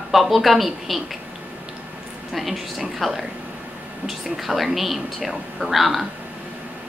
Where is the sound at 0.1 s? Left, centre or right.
Centre.